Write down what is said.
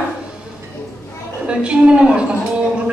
Кіньми не можна було обробляти.